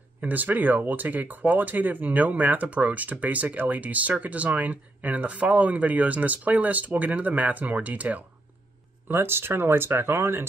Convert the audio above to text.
In this video, we'll take a qualitative no-math approach to basic LED circuit design, and in the following videos in this playlist, we'll get into the math in more detail. Let's turn the lights back on and